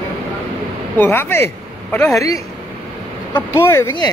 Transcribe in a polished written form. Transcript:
Wah, HP. Padahal hari Rebo ya wingi.